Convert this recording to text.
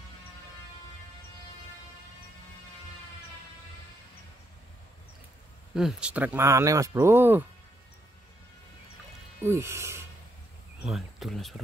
Strike mana Mas Bro? Wih, mantul Mas Bro.